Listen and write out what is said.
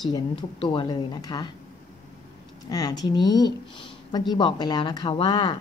ขียนทุกตัวเลยนะคะ ทีนี้ เมื่อกี้บอกไปแล้วนะคะว่า